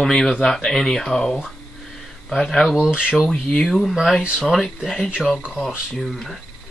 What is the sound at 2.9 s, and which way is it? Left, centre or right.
Speech, centre.